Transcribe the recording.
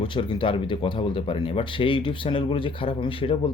বছর কিন্তু আরবিতে কথা বলতে পারিনি। বাট সেই ইউটিউব চ্যানেলগুলো যে খারাপ আমি সেটা বলতে।